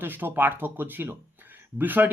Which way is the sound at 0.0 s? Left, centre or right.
Right.